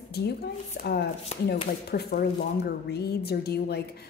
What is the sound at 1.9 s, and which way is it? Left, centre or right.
A woman's voice, left.